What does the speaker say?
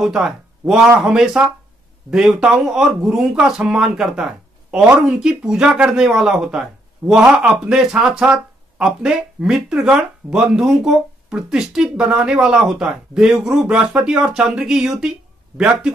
होता है। वह हमेशा देवताओं और गुरुओं का सम्मान करता है और उनकी पूजा करने वाला होता है। वह अपने साथ साथ अपने मित्रगण बंधुओं को प्रतिष्ठित बनाने वाला होता है। देवगुरु बृहस्पति और चंद्र की युति व्यक्ति।